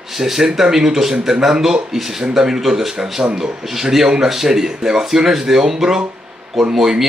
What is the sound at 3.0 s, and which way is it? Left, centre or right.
Speech, right.